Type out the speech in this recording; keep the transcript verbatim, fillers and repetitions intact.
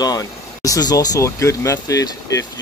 On. This is also a good method if